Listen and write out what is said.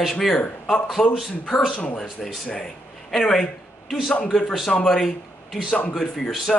Kashmere, up close and personal, as they say. Anyway, do something good for somebody, do something good for yourself.